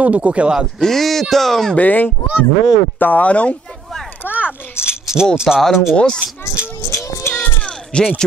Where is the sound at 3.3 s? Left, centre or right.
Left.